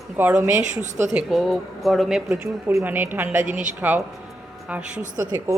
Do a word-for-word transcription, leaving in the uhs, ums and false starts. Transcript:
গরমে সুস্থ থেকো, গরমে প্রচুর পরিমাণে ঠান্ডা জিনিস খাও আর সুস্থ থেকো।